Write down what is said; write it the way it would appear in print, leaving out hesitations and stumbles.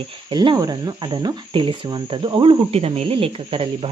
ಎಲ್ಲವರನ್ನು ಅದನ್ನು ತಿಳಿಸುವಂಥದ್ದು. ಅವಳು ಹುಟ್ಟಿದ ಮೇಲೆ ಲೇಖಕರಲ್ಲಿ ಬಹಳ.